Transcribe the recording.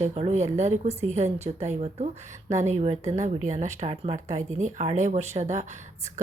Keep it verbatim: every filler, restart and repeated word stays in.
ಎಲ್ಲರಿಗೂ ಸಿಹಿ ಹಂಚುತ್ತಾ ಇವತ್ತು ನಾನು ಇವತ್ತಿನ ವಿಡಿಯೋನ ಸ್ಟಾರ್ಟ್ ಮಾಡ್ತಾ ಇದ್ದೀನಿ. ಹಳೆ ವರ್ಷದ.